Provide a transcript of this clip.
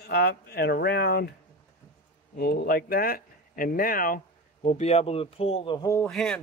Up and around like that. And now we'll be able to pull the whole hand.